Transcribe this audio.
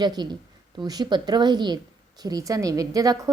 केली, तुळशीपत्र वाहिली आहेत, खिरीचा नैवेद्य दाखवला.